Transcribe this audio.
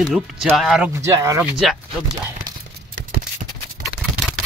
रुक जा, रुक जा, रुक जा, रुक जा।